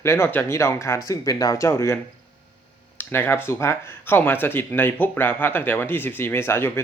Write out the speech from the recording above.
และนอกจากนี้ดาวอังคารซึ่งเป็นดาวเจ้าเรือน นะครับสุภะเข้ามาสถิตในภพราพะตั้งแต่วันที่ 14 เมษายนเป็น